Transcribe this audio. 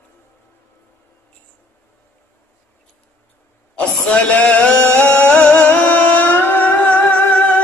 الصلاة.